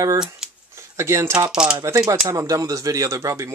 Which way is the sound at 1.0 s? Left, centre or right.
Right.